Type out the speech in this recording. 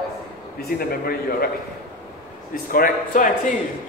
It's in the memory, you're right. It's correct. So actually,